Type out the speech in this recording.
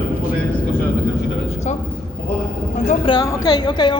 Może skoczę na chwilę. Co? No dobra, okej.